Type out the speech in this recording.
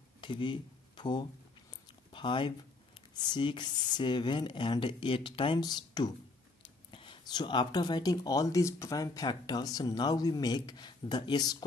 3, 4, 5, 6, 7 and 8 times 2. So after writing all these prime factors, now we make the square.